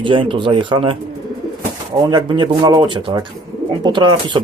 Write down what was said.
Dzień to zajechane. On jakby nie był na locie, tak? On potrafi sobie.